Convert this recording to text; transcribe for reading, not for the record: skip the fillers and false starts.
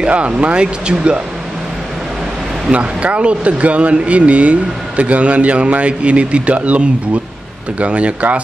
Naik juga. Nah, kalau tegangan ini, tegangan yang naik ini tidak lembut, tegangannya kasar.